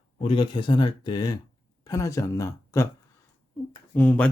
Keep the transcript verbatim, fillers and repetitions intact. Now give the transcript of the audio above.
우리가 계산할 때 편하지 않나. 그러니까 어,